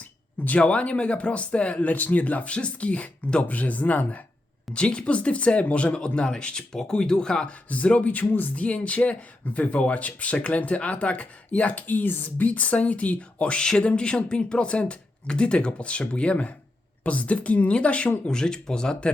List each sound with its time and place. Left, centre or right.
0.4 s speech: left
3.4 s speech: left
4.7 s speech: left
7.7 s speech: left
8.2 s speech: left
8.5 s speech: left
13.6 s speech: centre
18.3 s speech: centre